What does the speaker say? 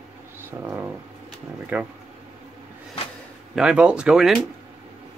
So there we go. 9 volts going in.